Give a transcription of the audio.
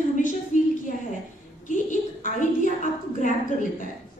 हमेशा फील किया है कि एक आइडिया आपको ग्रैब कर लेता है।